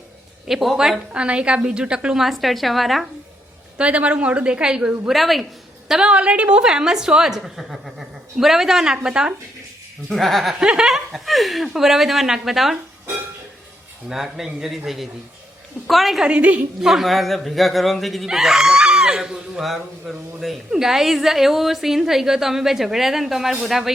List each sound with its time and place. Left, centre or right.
0.4 s speech: centre
1.1 s a woman's voice: centre
2.2 s speech: centre
3.8 s a woman's voice: right
5.1 s speech: centre
5.9 s a woman's voice: centre
10.1 s speech: centre
10.5 s speech: centre
14.1 s speech: centre
16.2 s a woman's voice: right
16.8 s speech: centre